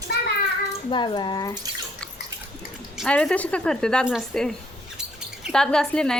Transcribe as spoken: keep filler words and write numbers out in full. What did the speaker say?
बाबा. अरे, तशी का करते? दात घासते. दात घासले नाही.